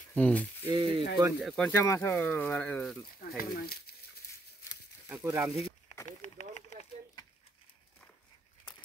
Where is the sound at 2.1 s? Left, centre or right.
Left.